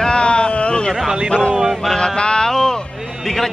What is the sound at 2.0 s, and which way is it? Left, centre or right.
Music, left.